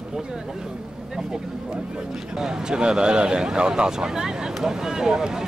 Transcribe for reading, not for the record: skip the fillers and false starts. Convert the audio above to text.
现在来了两条大船。